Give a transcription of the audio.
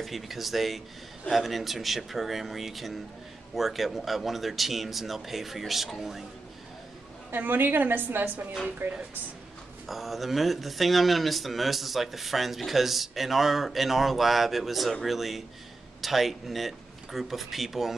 Because they have an internship program where you can work at one of their teams and they'll pay for your schooling. And what are you going to miss the most when you leave Great Oaks? The thing I'm going to miss the most is like the friends, because in our lab it was a really tight-knit group of people, and